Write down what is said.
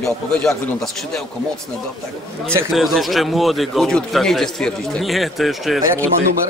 Opowiedział, jak wygląda skrzydełko, mocne, do, tak. Cechy Nie, to jest budowy. jeszcze młody gołąb. Młodziutki, nie idzie stwierdzić tego. Nie, to jeszcze jest A jaki ma młody. numer?